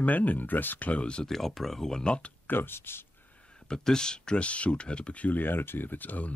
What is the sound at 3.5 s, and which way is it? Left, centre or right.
Speech, centre.